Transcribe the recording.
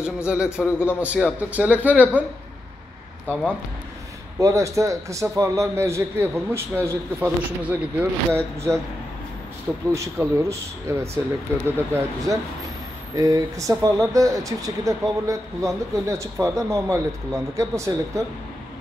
Aracımıza led far uygulaması yaptık. Selektör yapın. Tamam. Bu araçta kısa farlar mercekli yapılmış. Mercekli far hoşumuza gidiyor. Gayet güzel stoplu ışık alıyoruz. Evet, selektörde de gayet güzel. Kısa farlarda çift çekirdek power led kullandık. Önü açık farda normal led kullandık. Yapın selektör.